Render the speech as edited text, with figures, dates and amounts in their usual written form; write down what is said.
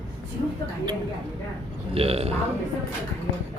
지금부터 관리하는 게 아니라 예. 마음에서부터 관리하는.